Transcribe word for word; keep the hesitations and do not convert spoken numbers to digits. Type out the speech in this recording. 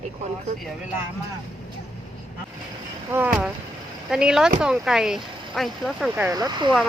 อีกคนคึก เสียเวลามาก อ๋อตอนนี้รถส่งไก่เอ้ยรถส่งไก่ รถทัวร์